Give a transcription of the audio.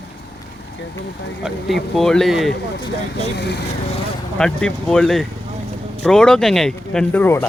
അടിപൊളി അടിപൊളി. റോഡൊക്കെ എങ്ങായി? രണ്ട് റോഡാ.